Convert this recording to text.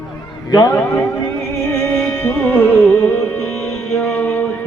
ગાયત્રી છૂટી ગયો.